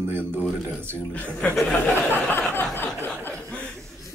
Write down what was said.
എന്തോരം രഹസ്യങ്ങൾ.